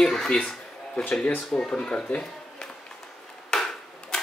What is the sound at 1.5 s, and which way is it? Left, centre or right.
Speech, centre.